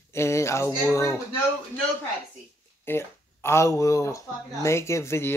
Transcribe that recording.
And I will with no privacy. And I will make a video.